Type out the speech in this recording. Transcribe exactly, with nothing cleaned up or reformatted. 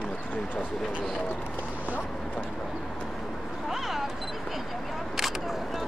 Na tydzień czasu leżała. Co? Tak, żebyś wiedział. Ja idę.